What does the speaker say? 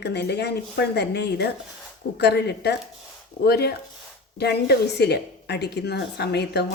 ഞാനിപ്പം തന്നെ ഇത് കുക്കറിലിട്ട് ഒരു 2 വിസിൽ അടിക്കുന്ന സമയത്ത്.